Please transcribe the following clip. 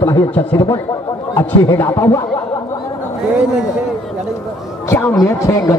ही अच्छा सिरबल, अच्छी हेड आता हुआ। क्या मैच है।